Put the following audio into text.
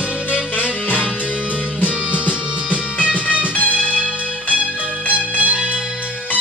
(no speech)